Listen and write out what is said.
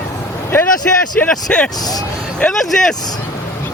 এটা শেষ, এটা শেষ, এটা শেষ।